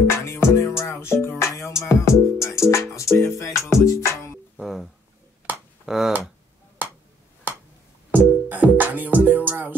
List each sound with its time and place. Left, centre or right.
0.0 s music: left
4.6 s a sound: centre
5.9 s tick-tock: centre
8.1 s music: right